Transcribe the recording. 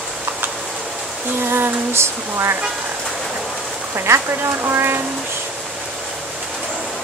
And more quinacridone orange.